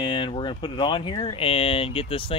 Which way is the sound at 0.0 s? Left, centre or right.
Centre.